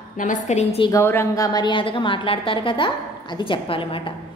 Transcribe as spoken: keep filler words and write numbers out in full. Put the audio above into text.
నమస్కరించి గౌరవంగా మర్యాదగా మాట్లాడతారు కదా, అది చెప్పాలన్నమాట.